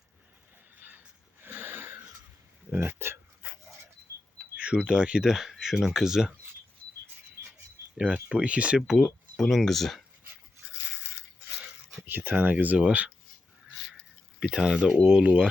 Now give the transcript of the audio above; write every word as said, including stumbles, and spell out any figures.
Evet. Şuradaki de şunun kızı. Evet, bu ikisi bu bunun kızı. İki tane kızı var. Bir tane de oğlu var.